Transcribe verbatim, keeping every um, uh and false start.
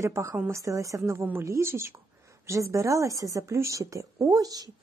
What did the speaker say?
Черепаха вмостилася в новому ліжечку, вже збиралася заплющити очі.